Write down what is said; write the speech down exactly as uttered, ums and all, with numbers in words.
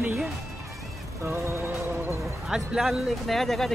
नहीं है। तो आज फिलहाल एक नया जगह।